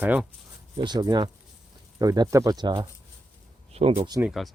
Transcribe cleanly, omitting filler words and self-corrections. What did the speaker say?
그래서 그냥 여기 냅둬봤자 소용도 없으니까.